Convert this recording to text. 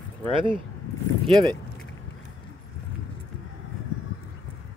Ready? Get it.